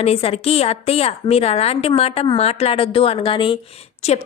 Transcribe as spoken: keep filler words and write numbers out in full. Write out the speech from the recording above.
అనేసరికి, అత్తయ్య మీరు అలాంటి మాట మాట్లాడొద్దు అనగానే చెప్.